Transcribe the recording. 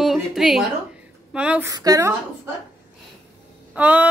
3। मामा उफ करो। ओ।